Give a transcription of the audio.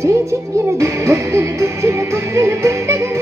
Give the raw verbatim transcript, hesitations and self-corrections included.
చేచిక్కినది మొక్కలు గుచ్చిన కుక్కలు పిండగ.